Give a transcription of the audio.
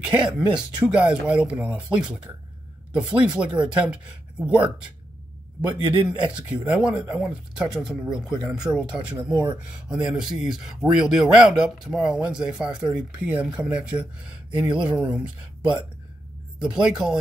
Can't miss two guys wide open on a flea flicker. The flea flicker attempt worked, but you didn't execute. And I want to touch on something real quick, and I'm sure we'll touch on it more on the NFCE's Real Deal Roundup tomorrow, Wednesday, 5:30 p.m., coming at you in your living rooms. But the play calling.